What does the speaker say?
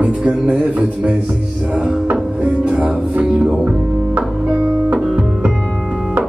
מתגנבת מזיזה את הווילון.